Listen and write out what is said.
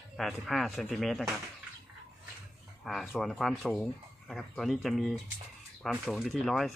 85 เซนติเมตรนะครับ ส่วนความสูงนะครับ ตัวนี้จะมีความสูงอยู่ที่